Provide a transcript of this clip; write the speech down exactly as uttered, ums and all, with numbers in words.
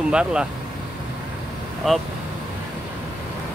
Barla. Up.